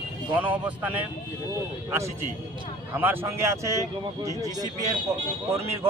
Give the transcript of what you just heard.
গণ অবস্থানে আসিছি। আমার সঙ্গে আছে জিসিপি এর কর্মীর।